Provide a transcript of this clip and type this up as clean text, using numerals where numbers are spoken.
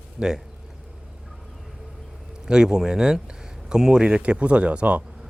네. 여기 보면은 건물이 이렇게 부서져서.